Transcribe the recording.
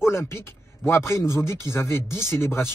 olympique. Bon, après, ils nous ont dit qu'ils avaient 10 célébrations.